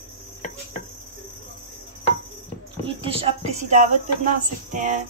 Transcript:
ये डिश आप किसी दावत पे बना सकते हैं।